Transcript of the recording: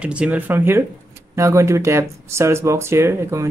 Gmail from here. Now going to tap search box here.